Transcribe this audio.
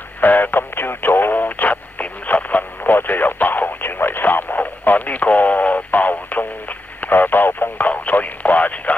今朝早7點10分，波姐由8號轉為3號。啊，呢個8號風球所懸掛嘅時間。